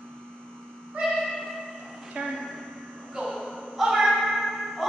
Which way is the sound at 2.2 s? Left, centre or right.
Centre.